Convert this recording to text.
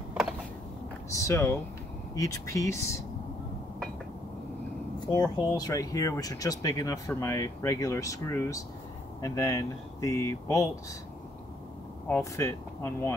So each piece, 4 holes right here, which are just big enough for my regular screws, and then the bolts all fit on one.